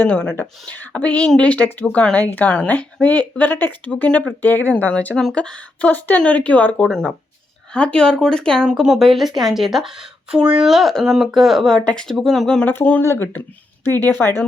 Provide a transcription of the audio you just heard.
എന്ന് പറഞ്ഞിട്ട്. അപ്പോൾ ഈ ഇംഗ്ലീഷ് ടെക്സ്റ്റ് ബുക്കാണ് ഈ കാണുന്നത്. അപ്പോൾ ഈ ഇവരുടെ ടെക്സ്റ്റ് ബുക്കിന്റെ പ്രത്യേകത എന്താണെന്ന് വെച്ചാൽ നമുക്ക് ഫസ്റ്റ് തന്നെ ഒരു QR code ഉണ്ടാവും. ആ QR code scan നമുക്ക് മൊബൈലിൽ സ്കാൻ ചെയ്താൽ ഫുള്ള് നമുക്ക് ടെക്സ്റ്റ് ബുക്ക് നമുക്ക് നമ്മുടെ ഫോണിൽ കിട്ടും, PDF ആയിട്ട്.